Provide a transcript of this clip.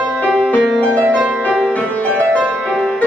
(no speech)